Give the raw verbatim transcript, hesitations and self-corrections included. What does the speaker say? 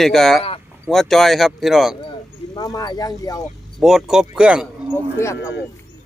นี่ก็หัวจอยครับพี่น้อง กินมาม่าอย่างเดียว โบดครบเครื่อง ครบเครื่องครับผม